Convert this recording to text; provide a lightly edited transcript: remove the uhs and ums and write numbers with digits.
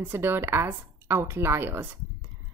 Considered as outliers.